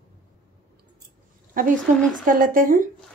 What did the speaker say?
अभी इसको मिक्स कर लेते हैं।